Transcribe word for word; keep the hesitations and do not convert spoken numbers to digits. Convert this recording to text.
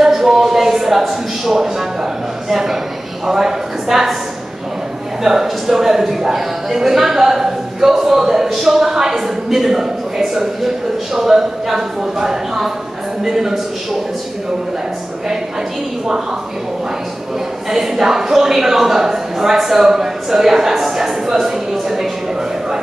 Draw legs that are too short in manga. Never. All right? Because that's, no, just don't ever do that. And with manga, go for the, the shoulder height is the minimum. Okay, so if you look at the shoulder down to the floor, divide that in half, that's the minimum sort of shortness you can go with the legs. Okay? Ideally, you want half of your whole height. And if in doubt, draw them even longer. All right, so, so yeah, that's, that's the first thing you need to make sure you get right.